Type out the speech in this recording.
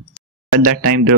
At that time, the